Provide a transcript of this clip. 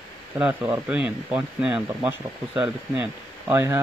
43.2 ضرب 10 قوة سالب 2 i.